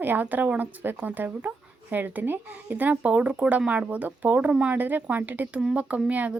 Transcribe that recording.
ಯಾವ ಥರ ಒಣಗಿಸ್ಬೇಕು ಅಂತ ಹೇಳ್ಬಿಟ್ಟು ಹೇಳ್ತೀನಿ. ಇದನ್ನು ಪೌಡ್ರ್ ಕೂಡ ಮಾಡ್ಬೋದು. ಪೌಡ್ರ್ ಮಾಡಿದರೆ ಕ್ವಾಂಟಿಟಿ ತುಂಬ ಕಮ್ಮಿ ಆಗುತ್ತೆ.